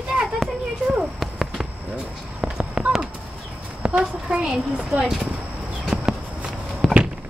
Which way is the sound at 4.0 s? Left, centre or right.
Centre.